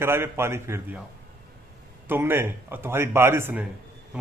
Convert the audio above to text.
कराए में पानी फेर दिया तुमने और तुम्हारी बारिश ने।